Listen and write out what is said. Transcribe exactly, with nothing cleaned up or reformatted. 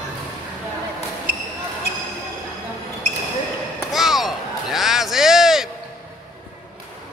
Wow, ya sip.